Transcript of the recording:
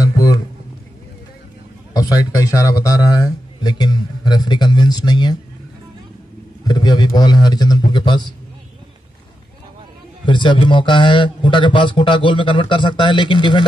Harichandanpur offside का इशारा बता रहा है, लेकिन रेफरी कन्विंस नहीं है। फिर भी अभी बॉल है हरिचंदनपुर के पास। फिर से अभी मौका है खूंटा के पास, खूंटा गोल में कन्वर्ट कर सकता है, लेकिन डिफेंडर।